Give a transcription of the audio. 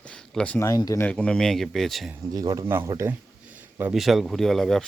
Class 9-10-এর কোনো মেয়েকে পেয়েছে, যে ঘটনা ঘটে, বা বিশাল ভুঁড়িওয়ালা ব্যবসা।